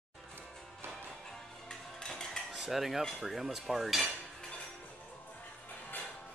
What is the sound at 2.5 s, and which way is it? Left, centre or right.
Cutlery, centre.